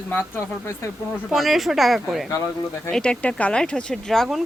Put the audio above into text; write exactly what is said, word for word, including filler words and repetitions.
মাত্র offer price থাকবে পনেরোশো। পনেরোশো টাকা করে। কালারগুলো দেখাই। এটা একটা কালার, এটা হচ্ছে ড্রাগন।